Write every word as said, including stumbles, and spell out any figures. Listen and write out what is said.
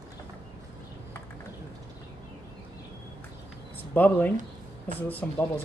It's bubbling. There's some bubbles.